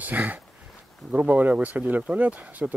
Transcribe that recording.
Грубо говоря, вы сходили в туалет, все это.